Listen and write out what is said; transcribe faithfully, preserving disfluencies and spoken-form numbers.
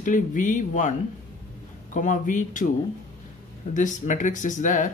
Basically V one comma V two, this matrix is there.